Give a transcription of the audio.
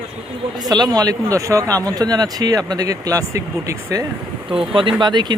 আসসালামু আলাইকুম দর্শক, আমন্ত্রণ জানাচ্ছি আপনাদেরকে ক্লাসিক বুটিক্সে। তো কদিন বাদেই কিন্তু